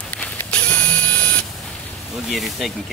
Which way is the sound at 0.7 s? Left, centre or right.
Left.